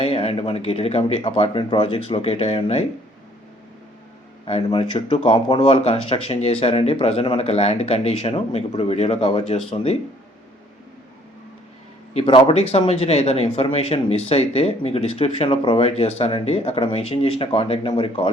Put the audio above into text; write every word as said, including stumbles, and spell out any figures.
And మన gated community apartment projects locate అయి ఉన్నాయి. అండ్ మన చుట్టూ compound wall construction చేశారండి. ప్రజెంట్ మనకు ల్యాండ్ కండిషను మీకు ఇప్పుడు వీడియోలో కవర్ చేస్తుంది. ఈ ప్రాపర్టీకి సంబంధించిన ఏదైనా ఇన్ఫర్మేషన్ మిస్ అయితే మీకు డిస్క్రిప్షన్లో ప్రొవైడ్ చేస్తానండి. అక్కడ మెన్షన్ చేసిన కాంటాక్ట్ నెంబర్కి కాల్.